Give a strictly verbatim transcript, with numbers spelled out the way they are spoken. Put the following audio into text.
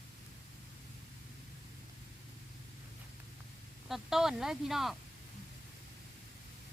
ต้นต้นๆเลยพี่น้อง